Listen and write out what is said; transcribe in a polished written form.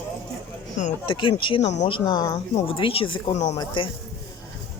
Ну, таким чином можна, ну, вдвічі зекономити.